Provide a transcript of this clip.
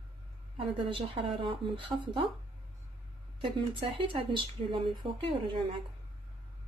على درجه حرارة منخفضة. طيب من تحت عاد نشعلو لها من الفوقي ونرجعو معكم.